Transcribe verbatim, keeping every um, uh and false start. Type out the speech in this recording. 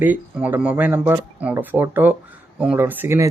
உங்களோட mobile number, உங்களோட photo, உங்களோட சிக்னேச்சர்.